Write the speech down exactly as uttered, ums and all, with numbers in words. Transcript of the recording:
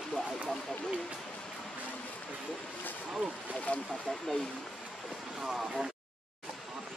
បើឯកឧត្តមទៅដី ឯកឧត្តមថាទៅដីអហន។